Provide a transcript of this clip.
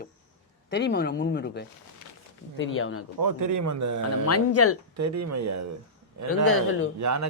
தெரியுமா உனக்கு முன்முறுக்கு? தெரியா உனக்கு? ஓ தெரியும். அந்த அந்த மஞ்சள் தெரியும் ஐயா. அது எங்க சொல்லு? யானை.